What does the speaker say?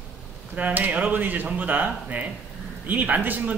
그 다음에 여러분이 이제 전부 다, 네, 이미 만드신 분.